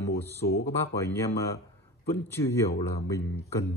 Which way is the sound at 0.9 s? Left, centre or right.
Centre.